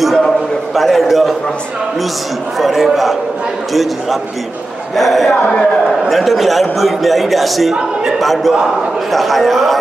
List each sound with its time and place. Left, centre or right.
0.7 s a man's voice: centre
2.6 s a man's voice: centre
4.9 s a man's voice: centre
5.3 s speech: centre
5.9 s a man's voice: centre